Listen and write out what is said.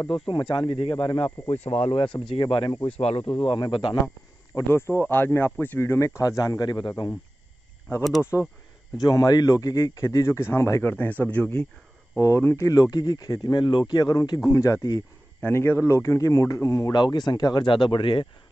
और दोस्तों मचान विधि के बारे में आपको कोई सवाल हो या सब्जी के बारे में कोई सवाल हो तो हमें बताना। और दोस्तों आज मैं आपको इस वीडियो में खास जानकारी बताता हूँ। अगर दोस्तों जो हमारी लौकी की खेती जो किसान भाई करते हैं सब्जियों की, और उनकी लौकी की खेती में लौकी अगर उनकी घूम जाती है, यानी कि अगर लौकी उनकी मुड़ाव की संख्या अगर ज़्यादा बढ़ रही है।